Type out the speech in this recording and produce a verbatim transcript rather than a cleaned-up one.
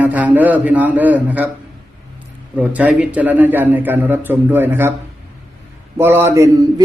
วทางเด้อพี่น้องเด้อนะครับ โปรดใช้วิจารณญาณในการรับชมด้วยนะครับ บลเด่น